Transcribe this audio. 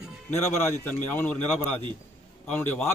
நிரபராதி தன்மை, அவன் ஒரு நிரபராதி, அவனுடைய வாக்கு.